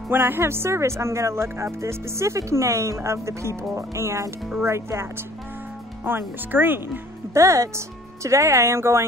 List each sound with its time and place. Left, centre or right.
0.1 s speech: right
6.0 s speech: right
7.3 s speech: right